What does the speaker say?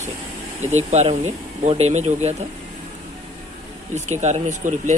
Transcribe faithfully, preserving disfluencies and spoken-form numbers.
ये देख पा रहे होंगे बहुत डैमेज हो गया था, इसके कारण इसको रिप्लेस।